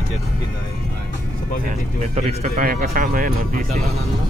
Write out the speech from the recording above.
Jet ski na ay. Sabagay May turista tayo kasama yan, oh, busy. Dalanan.